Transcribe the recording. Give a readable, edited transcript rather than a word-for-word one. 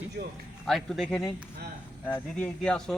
আর একটু দেখে নিন। দিদি এগিয়ে আসো।